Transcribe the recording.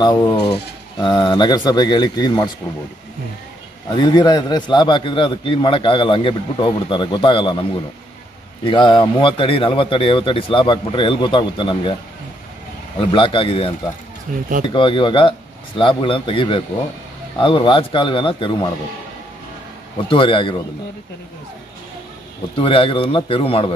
ನಾವು ನಗರಸಭೆಗೆ ಹೇಳಿ ಕ್ಲೀನ್ ಮಾಡಿಸ್ಕೊಡ್ಬೋದು. ಅದು ಇಲ್ದಿರ ಇದ್ದರೆ ಸ್ಲಾಬ್ ಹಾಕಿದರೆ ಅದು ಕ್ಲೀನ್ ಮಾಡೋಕ್ಕಾಗಲ್ಲ, ಹಂಗೆ ಬಿಟ್ಬಿಟ್ಟು ಹೋಗ್ಬಿಡ್ತಾರೆ, ಗೊತ್ತಾಗಲ್ಲ ನಮಗೂ. ಈಗ 30 ಅಡಿ, 40 ಅಡಿ, 50 ಅಡಿ ಸ್ಲಾಬ್ ಹಾಕ್ಬಿಟ್ರೆ ಎಲ್ಲಿ ಗೊತ್ತಾಗುತ್ತೆ ನಮಗೆ ಅಲ್ಲಿ ಬ್ಲಾಕ್ ಆಗಿದೆ ಅಂತ. ಪ್ರಾಥಮಿಕವಾಗಿ ಇವಾಗ ಸ್ಲ್ಯಾಬ್ಗಳನ್ನು ತೆಗಿಬೇಕು ಹಾಗೂ ರಾಜಕಾಲುವೆನ ತೆರವು ಮಾಡಬೇಕು. ಒತ್ತುವರಿ ಆಗಿರೋದನ್ನು ತೆರವು ಮಾಡಬೇಕು.